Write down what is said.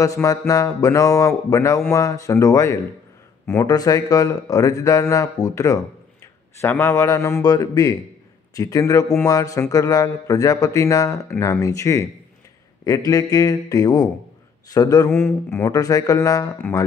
અકસ્માતના બનાવમાં સંડોવાયેલ મોટરસાયકલ અરજદારના પુત્ર સામાવાળા નંબર 2 જીતેન્દ્રકુમાર શંકરલાલ પ્રજાપતિના નામે છે, એટલે કે તેઓ સદરહુ મોટરસાયકલના માલિક.